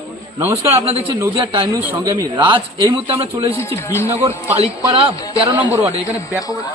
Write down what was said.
নমস্কার, আপনারা দেখছেন নদিয়া টাইম নিউজ, সঙ্গে আমি রাজ। এই মুহূর্তে আমরা চলে এসেছি বীরনগর পালিকপাড়া 13 নম্বর ওয়ার্ডে। এখানে ব্যাপক